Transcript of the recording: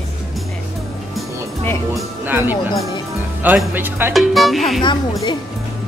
นี่ หมูหน้า พี่หมู ลิฟต์นะ ตัวนี้ เอ้ยไม่ใช่ ทำหน้าหมูดิ